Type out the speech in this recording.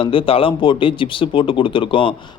வந்து தளம் போட்டு ஜிப்ஸு போட்டு கொடுத்துருக்கோம்.